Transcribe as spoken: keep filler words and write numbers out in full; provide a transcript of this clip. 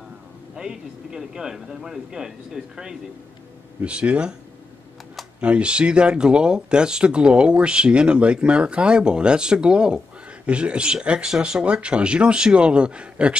Ages to get it going, but then when it's going, it just goes crazy. You see that? Now you see that glow? That's the glow we're seeing at Lake Maracaibo. That's the glow. It's, it's excess electrons. You don't see all the excess.